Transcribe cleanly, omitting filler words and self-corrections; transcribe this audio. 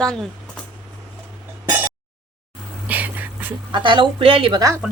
तांदूळ. आता याला उकळी आली बघा. आपण.